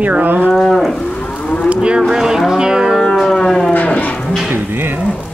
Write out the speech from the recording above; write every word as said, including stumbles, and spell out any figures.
Year old. You're really cute. Cutie, eh?